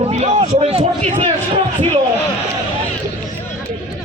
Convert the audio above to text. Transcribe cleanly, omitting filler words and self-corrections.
Sorry, short ছিল।